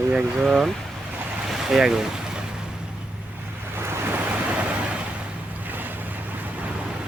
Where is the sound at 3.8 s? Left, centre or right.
Right.